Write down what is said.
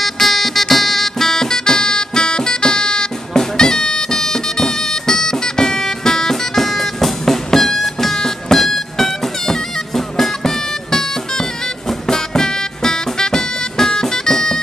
(no speech)